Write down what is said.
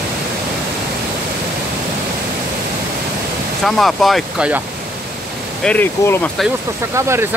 Sama paikka ja eri kulmasta. Just tuossa kaveri.